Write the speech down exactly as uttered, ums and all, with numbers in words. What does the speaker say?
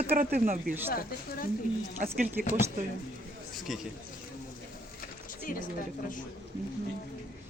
Декоративно більш так. Декоративна. А скільки коштує? Скільки? чотириста, прошу.